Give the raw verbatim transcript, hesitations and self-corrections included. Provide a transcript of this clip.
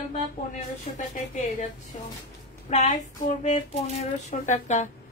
বা পনেরোশো টাকায় পেয়ে যাচ্ছ। প্রাইস পড়বে পনেরোশো টাকা।